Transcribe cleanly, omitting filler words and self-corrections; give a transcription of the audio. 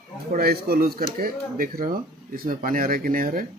थोड़ा इसको लूज करके देख रहा हूँ इसमें पानी आ रहा है कि नहीं आ रहा है।